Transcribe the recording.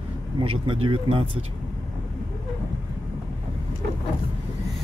Может, на 19.